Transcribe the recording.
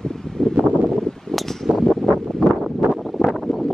(no speech)